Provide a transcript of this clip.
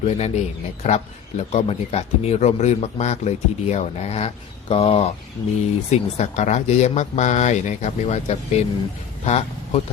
ด้วยนั่นเองนะครับ แล้วก็บรรยากาศที่นี่ร่มรื่นมาก ๆ เลยทีเดียวนะฮะก็มีสิ่งสักการะเยอะแยะมากมายนะครับ ไม่ว่าจะเป็นพระพุทธ